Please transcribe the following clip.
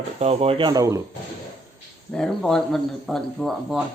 കോവയ്ക്ക ഉണ്ടാവുള്ളൂ. വെറും.